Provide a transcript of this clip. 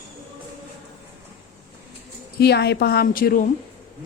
ही आहे पहा आमची रूम.